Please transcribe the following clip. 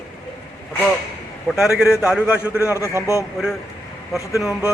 അപ്പോൾ കൊട്ടാരക്കര താലൂക്ക് ആശുപത്രിയിൽ നടന്ന സംഭവം ഒരു വർഷത്തിന് മുമ്പ്.